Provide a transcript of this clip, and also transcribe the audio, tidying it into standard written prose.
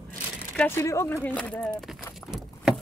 Ik laat jullie ook nog even de...